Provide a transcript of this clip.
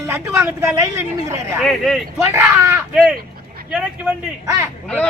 லட்டு வாங்குறதுக்கா லைன்ல நின்னுக்கிறாரு. டேய் டேய். சொல்றா. டேய், எனக்கு வண்டி. ஆ.